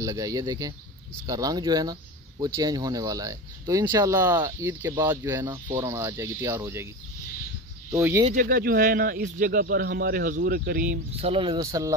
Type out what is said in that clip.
लगा है। ये देखें, इसका रंग जो है ना वो चेंज होने वाला है। तो इंशाअल्लाह ईद के बाद जो है ना फ़ौरन आ जाएगी, तैयार हो जाएगी। तो ये जगह जो है ना, इस जगह पर हमारे हजूर करीम सल्लल्लाहु अलैहि वसल्लम।